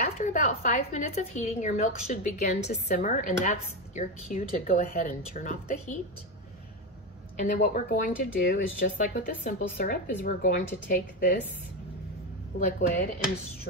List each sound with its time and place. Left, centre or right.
0.0 s speech: left
7.4 s speech: left
12.5 s speech: left